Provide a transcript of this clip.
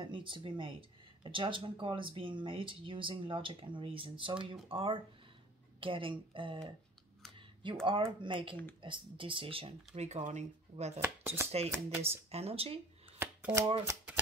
That needs to be made. A judgment call is being made using logic and reason. So you are making a decision regarding whether to stay in this energy or